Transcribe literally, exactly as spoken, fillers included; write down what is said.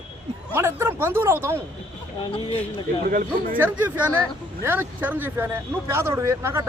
మన ఇద్దరం బంధువులు అవుతాం. నువ్వు చిరంజీవి ఫ్యానే, నేను చిరంజీవి ఫ్యానే. నువ్వు పేదోడివి, నాకు.